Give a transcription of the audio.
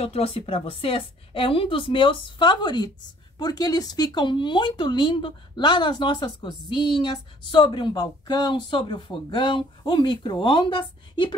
Eu trouxe para vocês é um dos meus favoritos, porque eles ficam muito lindos lá nas nossas cozinhas, sobre um balcão, sobre o fogão, o micro-ondas. E